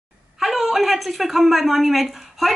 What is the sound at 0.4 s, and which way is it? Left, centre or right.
Speech, centre.